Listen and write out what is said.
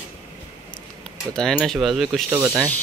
बताएं ना शहबाज भाई, कुछ तो बताएं।